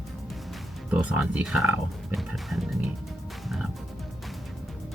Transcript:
ตัวอักษรสีขาวเป็นแผ่นๆอย่างนี้ นะครับ